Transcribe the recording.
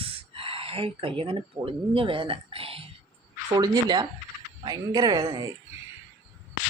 കൈ അങ്ങനെ പൊളിഞ്ഞ വേദന, പൊളിഞ്ഞില്ല, ഭയങ്കര വേദനയായി.